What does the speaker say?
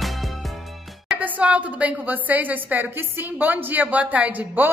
Oi, pessoal, tudo bem com vocês? Eu espero que sim. Bom dia, boa tarde, boa